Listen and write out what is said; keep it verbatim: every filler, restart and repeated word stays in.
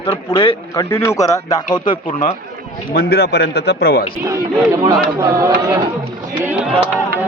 तर पुढे कंटिन्यू करा, दाखवतोय पूर्ण मंदिरापर्यंतचा प्रवास.